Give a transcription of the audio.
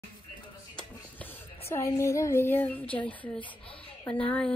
So I made a video of Jellyfruits, but now I